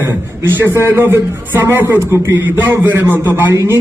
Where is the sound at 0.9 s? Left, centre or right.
Right.